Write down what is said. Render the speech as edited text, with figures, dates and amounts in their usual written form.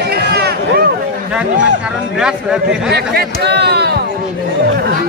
Dan Mas Karun beras berarti.